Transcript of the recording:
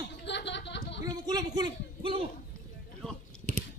Khulo, khulo, khulo, khulo.